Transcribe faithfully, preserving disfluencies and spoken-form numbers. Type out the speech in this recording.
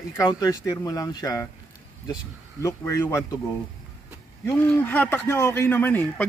I-counter steer mo lang siya. Just look where you want to go. Yung hatak niya okay naman eh. Pag